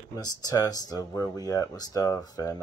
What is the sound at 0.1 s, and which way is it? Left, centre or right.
Speech, centre.